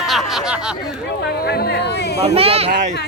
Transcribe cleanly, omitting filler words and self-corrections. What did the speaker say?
มาคุณยาไทย